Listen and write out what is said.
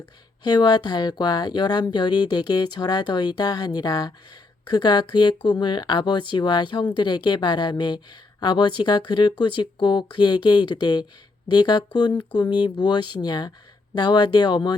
해와 달과 11별이 내게 절하더이다 하니라. 그가 그의 꿈을 아버지와 형들에게 말하매 아버지가 그를 꾸짖고 그에게 이르되 네가 꾼 꿈이 무엇이냐? 나와 네 어머니.